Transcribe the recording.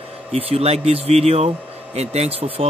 If you like this video, and thanks for following.